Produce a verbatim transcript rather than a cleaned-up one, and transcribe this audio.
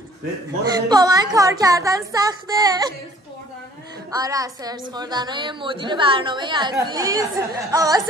با من کار کردن سخته. آره، از حرص خوردن های مدیر برنامه عزیز آقا.